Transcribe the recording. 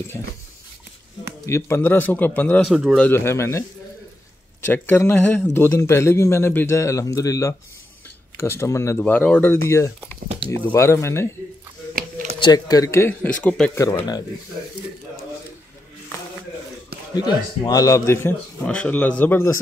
देखें, ये 1500 का 1500 जोड़ा जो है मैंने चेक करना है। 2 दिन पहले भी मैंने भेजा है, अल्हम्दुलिल्लाह कस्टमर ने दोबारा ऑर्डर दिया है। ये दोबारा मैंने चेक करके इसको पैक करवाना है अभी, ठीक है। माल आप देखें माशाल्लाह ज़बरदस्त।